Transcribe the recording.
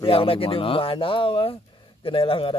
Yang lagi di mana mah? Kenalah.